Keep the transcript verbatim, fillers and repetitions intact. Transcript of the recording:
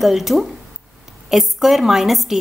Equal to s square minus t.